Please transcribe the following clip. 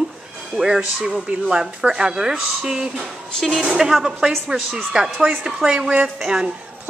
where she will be loved forever. She needs to have a place where she's got toys to play with and